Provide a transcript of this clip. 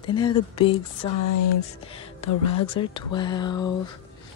Then they have the big signs. The rugs are 12.